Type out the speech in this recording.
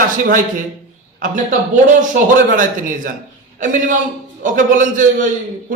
চাষি ভাইকে আপনি একটা বড় শহরে বেড়াইতে নিয়ে যান, মিনিমাম ওকে বলেন যে ওই।